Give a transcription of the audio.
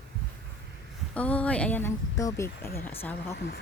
Oy, ayan ang tubig. Ayan ang asawa ko.